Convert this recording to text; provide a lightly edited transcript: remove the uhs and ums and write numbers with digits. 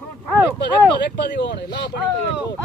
ہک پاسے، ہک پاسے، ہک پاسے ہوݨ، لا پاݨی پئی چھوڑ۔